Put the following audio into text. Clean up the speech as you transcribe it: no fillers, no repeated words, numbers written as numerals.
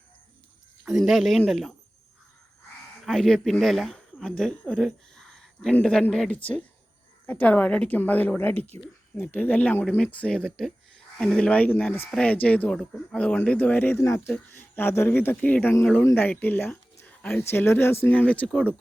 അതിന്റെ ഇലയുണ്ടല്ലോ, ആര്യവേപ്പിന്റെ ഇല, അത് ഒരു 2 തണ്ട് അടിച്ച് കറ്റാർവാഴ അടിക്കുമ്പോൾ അതിലൂടെ അടിക്കും. എന്നിട്ട് ഇതെല്ലാം കൂടി മിക്സ് ചെയ്തിട്ട് ഞാനിതിൽ വൈകുന്നേരം സ്പ്രേ ചെയ്ത് കൊടുക്കും. അതുകൊണ്ട് ഇതുവരെ ഇതിനകത്ത് യാതൊരുവിധ കീടങ്ങളും ഉണ്ടായിട്ടില്ല. ആഴ്ചയിലൊരു ദിവസം ഞാൻ വെച്ച് കൊടുക്കും.